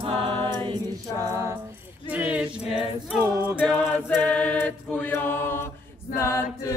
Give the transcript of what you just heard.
Hajniša, hdźež mje Słowja zetkujo, znaty.